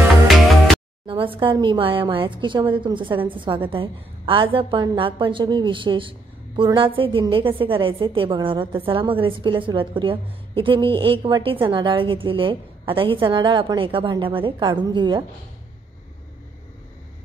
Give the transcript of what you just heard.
नमस्कार, मी माया, मायाच किचनमध्ये तुमचं सगळ्यांचं स्वागत आहे. आज आपण नागपंचमी विशेष पुरणाचे दिंडे कसे करायचे ते बघणार आहोत. तर चला मग रेसिपीला सुरुवात करूया. इथे मी एक वाटी चणा डाळ घेतलेली आहे. आता ही चणा डाळ आपण एका भांड्यामध्ये काढून घेऊया.